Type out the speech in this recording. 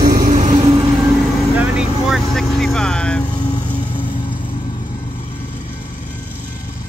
7465.